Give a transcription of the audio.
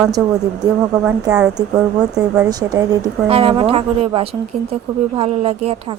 পঞ্চপ্রদীপ দিয়ে ভগবানকে আরতি করব। তো এবারে সেটাই রেডি করে আর আমার ঠাকুরের বাসন কিনতে খুবই ভালো লাগে। আর।